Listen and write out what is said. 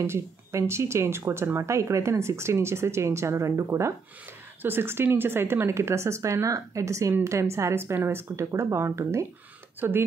పెంచి చేయించుకోవచ్చు అనమాట. ఇక్కడైతే నేను 16 ఇంచెస్ చేయించాను రెండు కూడా. సో 16 ఇంచెస్ అయితే మనకి డ్రెస్సెస్ పైన at the same time saris పైన వేసుకుంటే కూడా బాగుంటుంది. సో దీని